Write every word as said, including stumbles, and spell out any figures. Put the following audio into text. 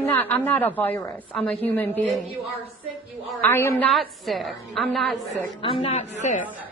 I'm not, I'm not a virus. I'm a human being. If you are sick, you are. I am not sick. I'm not sick. I'm not sick.